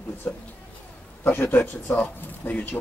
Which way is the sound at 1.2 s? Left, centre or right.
Left.